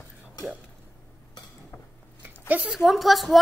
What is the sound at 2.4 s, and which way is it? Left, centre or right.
Speech, right.